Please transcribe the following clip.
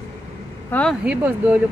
हाँ, ही बस दो।